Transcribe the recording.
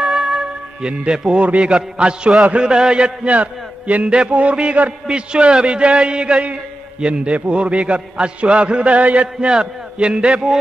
എന്റെ പൂർവികർ അശ്വഹൃദയജ്ഞർ, എന്റെ പൂർവികർ വിശ്വവിജയികൾ, എന്റെ പൂർവികർ അശ്വഹൃദയജ്ഞർ, എന്റെ.